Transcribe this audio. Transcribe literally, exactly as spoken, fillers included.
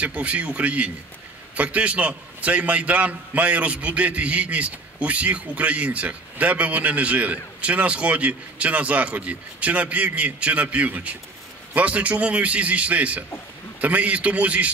По всій Україні. Фактично, цей Майдан має розбудити гідність у всіх українцях, де би вони не жили, чи на сході, чи на заході, чи на півдні, чи на півночі. Власне, чому ми всі зійшлися? Та ми і тому зійшлися.